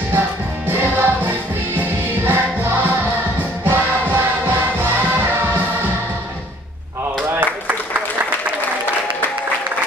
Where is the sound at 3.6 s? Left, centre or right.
Right.